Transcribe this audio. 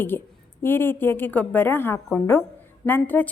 ಹೀಗೆ ಈ ರೀತಿಯಾಗಿ ಗೊಬ್ಬರ ಹಾಕ್ಕೊಂಡು ನಂತರ.